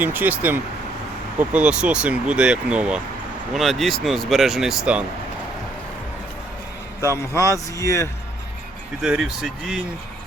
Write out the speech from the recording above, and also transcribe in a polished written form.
Чистим, попилососим, буде як нова. Вона дійсно збережений стан. Там газ є, підогрів сидінь.